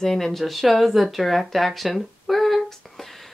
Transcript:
And just shows that direct action works.